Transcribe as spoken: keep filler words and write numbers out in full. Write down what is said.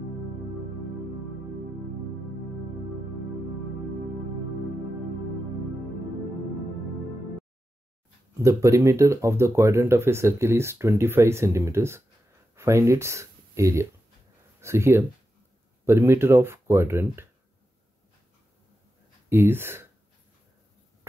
The perimeter of the quadrant of a circle is twenty-five centimeters. Find its area. So here perimeter of quadrant is